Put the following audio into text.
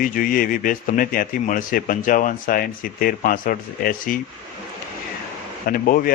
જોઈએ એવી ભેંસ તમને ત્યાંથી મળશે. 55, 60, 70, 65, 80 અને બહુ.